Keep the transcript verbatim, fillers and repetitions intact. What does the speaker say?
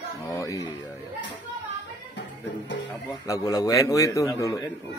Oh iya ya. Apa? Lagu-lagu N U itu dulu. Lagu N U.